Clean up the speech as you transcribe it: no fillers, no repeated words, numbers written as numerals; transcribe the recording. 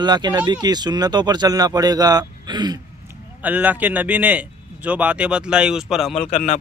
अल्लाह के नबी की सुन्नतों पर चलना पड़ेगा। अल्लाह के नबी ने जो बातें बतलाई उस पर अमल करना।